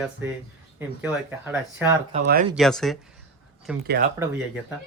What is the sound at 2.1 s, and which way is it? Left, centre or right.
Speech, right.